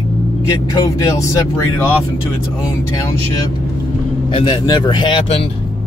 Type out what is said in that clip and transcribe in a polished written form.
Get Covedale separated off into its own township, and that never happened.